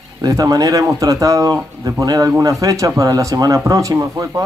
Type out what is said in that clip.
De esta manera hemos tratado de poner alguna fecha para la semana próxima, ¿fue,